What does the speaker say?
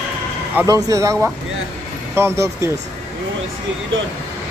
I downstairs, I go? Yeah. Come to upstairs. You want to see it done?